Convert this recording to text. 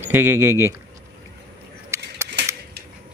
Sige, sige, sige.